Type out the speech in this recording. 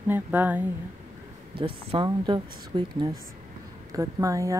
Nearby, the sound of sweetness caught my